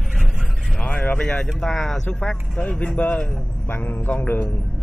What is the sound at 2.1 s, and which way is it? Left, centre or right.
Speech, left.